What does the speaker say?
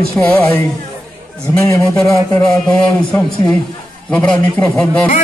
Išlo aj zmene moderátora, dovolil som si zobrať mikrofón do...